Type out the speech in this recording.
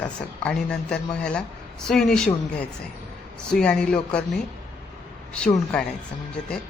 असं. आणि नंतर मग ह्याला सुईनी शिवून घ्यायचं आहे. सुई आणि लोकरनी शिवून काढायचं, म्हणजे ते.